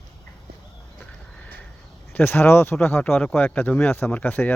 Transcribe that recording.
এছাড়াও ছোটোখাটো আরও কয়েকটা জমি আছে আমার কাছে।